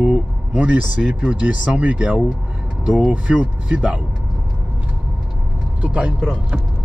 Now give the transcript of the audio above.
Município de São Miguel do Fidal. Tu tá indo pra onde?